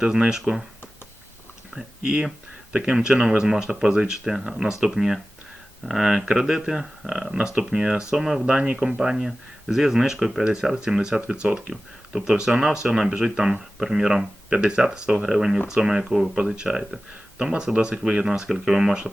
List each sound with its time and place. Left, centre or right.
0.2 s speech: centre
2.0 s speech: centre
9.0 s speech: centre
11.7 s speech: centre
18.4 s speech: centre